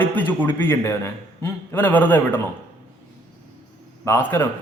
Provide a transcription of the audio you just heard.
അടുപ്പിച്ച് കുടിപ്പിക്കണ്ടേ അവനെ? ഇവനെ വെറുതെ വിടണോ? ഭാസ്കരൻ.